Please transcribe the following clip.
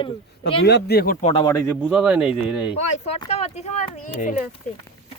তা দুই হাত দিয়ে এখন পটা বাড়ি যে বোঝা যায় না এই যে এই। ওই শর্টকা মারতিস আমার ই চলে আসছে।